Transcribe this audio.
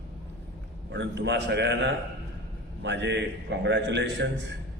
म्हणून तुम्हा सगळ्यांना माझे कॉंग्रॅच्युलेशन्स.